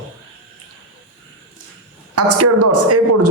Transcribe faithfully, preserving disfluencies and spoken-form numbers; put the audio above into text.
আজকের দর্স এ পর্যন্ত।